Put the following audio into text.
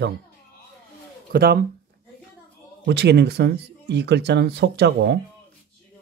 그 다음 우측에 있는 것은 이 글자는 속자고.